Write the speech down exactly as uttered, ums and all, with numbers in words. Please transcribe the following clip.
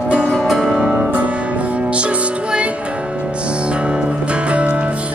Just wait.